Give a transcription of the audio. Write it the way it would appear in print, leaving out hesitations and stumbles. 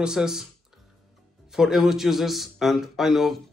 Process for average users, and I know